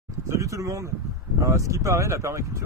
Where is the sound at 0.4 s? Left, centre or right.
Right.